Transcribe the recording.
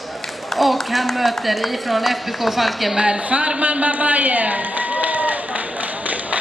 Och han möter ifrån FBK Falkenberg, Farman Babajev.